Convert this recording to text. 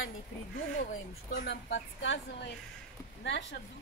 Придумываем, что нам подсказывает наша душа.